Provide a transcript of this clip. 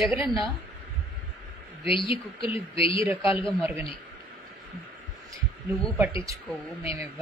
జగనన్న 1000 కుక్కలు 1000 రకాలుగా మొరగని, నువ్వు పట్టించుకోవు, మేము.